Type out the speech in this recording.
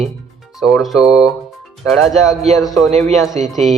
1600, Talaja 1189થી.